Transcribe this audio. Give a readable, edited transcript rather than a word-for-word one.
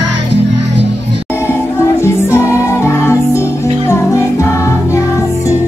Pode ser assim, tão enorme assim.